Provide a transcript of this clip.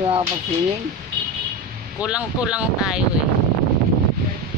Nakapag-swimming? Kulang-kulang tayo eh.